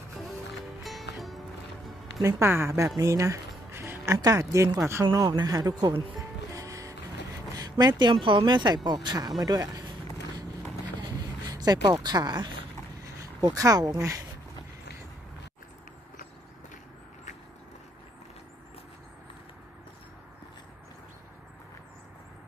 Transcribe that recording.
ในป่าแบบนี้นะ อากาศเย็นกว่าข้างนอกนะคะทุกคน แม่เตรียมพร้อมแม่ใส่ปลอกขามาด้วย ใส่ปลอกขา หัวเข่าไง